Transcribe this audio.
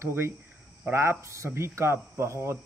हो गई और आप सभी का बहुत।